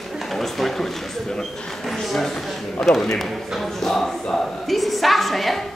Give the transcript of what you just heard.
Ovo je Stojković, ja sam ti rekao. A dobro, nije. Ti si Saša, jel?